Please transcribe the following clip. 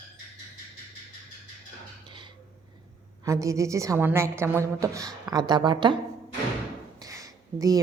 আর দিয়ে দিচ্ছি সামান্য 1 চামচ মতো আদা বাটা। দিয়ে।